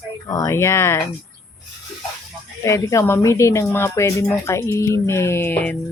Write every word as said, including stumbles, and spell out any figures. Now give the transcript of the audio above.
O, ayan. Pwede kang mamili ng mga pwede mong kainin.